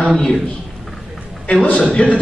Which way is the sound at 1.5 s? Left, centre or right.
Left.